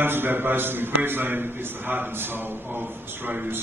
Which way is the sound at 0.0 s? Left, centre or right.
Right.